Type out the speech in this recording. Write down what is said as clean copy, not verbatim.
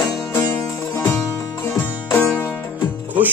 Koş.